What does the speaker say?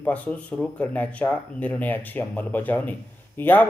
पासून सुरू करण्याच्या निर्णयाची अंमलबजावणी या.